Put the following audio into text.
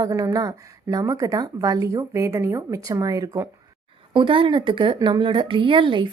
ஆகணும்னா நமக்கு தான் வலியும் வேதனையும் மிச்சமாக இருக்கும். உதாரணத்துக்கு நம்மளோட ரியல் லைஃப்.